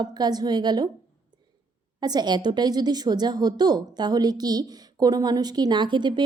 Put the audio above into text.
কাজ হয়ে গেল। আচ্ছা, এতটাই যদি সোজা হতো তাহলে কি কোনো মানুষ কি না খেতে পেয়ে